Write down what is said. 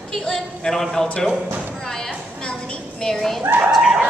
Caitlin. And on alto, Mariah. Melanie. Marion. Tanner.